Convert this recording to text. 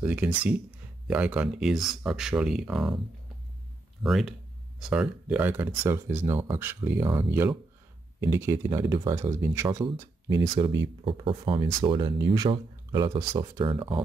As you can see, the icon is actually red. Sorry, the icon itself is now actually yellow, indicating that the device has been throttled, meaning it's going to be performing slower than usual. A lot of stuff turned off.